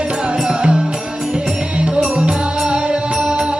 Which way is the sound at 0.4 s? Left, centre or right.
Right.